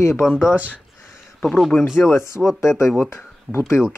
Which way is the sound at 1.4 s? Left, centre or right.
Centre.